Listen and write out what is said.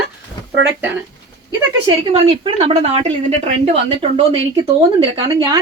Product ആണ്. ഇതൊക്കെ ശരിക്കും പറഞ്ഞാൽ ഇപ്പോഴും നമ്മുടെ നാട്ടിൽ ഇതിന്റെ ട്രെൻഡ് വന്നിട്ടുണ്ടോ എന്ന് എനിക്ക് തോന്നുന്നില്ല. കാരണം ഞാൻ